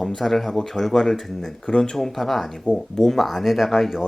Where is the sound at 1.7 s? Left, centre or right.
Left.